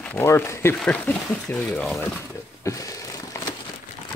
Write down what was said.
More paper. Look at all that shit.